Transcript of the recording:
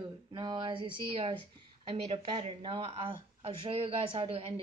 Now as you see guys, I made a pattern. Now I'll show you guys how to end it.